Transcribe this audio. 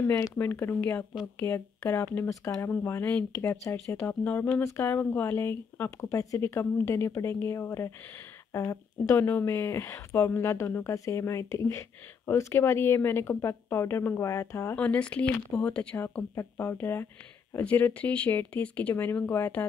मैं रिकमेंड करूँगी आपको कि अगर आपने मस्कारा मंगवाना है इनकी वेबसाइट से तो आप नॉर्मल मस्कारा मंगवा लें, आपको पैसे भी कम देने पड़ेंगे और दोनों में फार्मूला दोनों का same I think. और उसके बाद ये मैंने कॉम्पैक्ट पाउडर मंगवाया था। ऑनेस्टली बहुत अच्छा कॉम्पैक्ट पाउडर है। 03 शेड थी इसकी जो मैंने मंगवाया था।